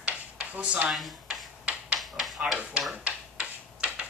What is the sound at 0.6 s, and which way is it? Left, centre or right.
Speech, right.